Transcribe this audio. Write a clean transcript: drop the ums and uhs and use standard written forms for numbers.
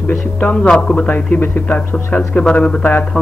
Basic terms आपको बताई थी, basic types of sales के बारे में बताया था।